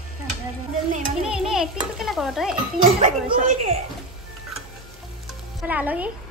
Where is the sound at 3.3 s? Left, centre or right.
Right.